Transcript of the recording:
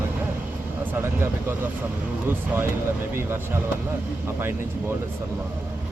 సడన్గా because of some loose soil, maybe వర్షాల వల్ల ఆ పై నుంచి బౌల్డర్స్ సమ్.